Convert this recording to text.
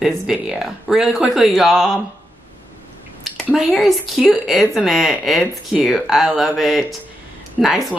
this video. Really quickly, y'all, my hair is cute, isn't it? It's cute. I love it. Nice.